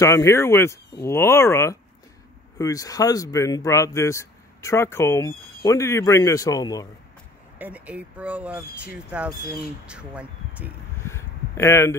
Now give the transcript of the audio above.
So I'm here with Laura, whose husband brought this truck home. When did you bring this home, Laura? In April of 2020. And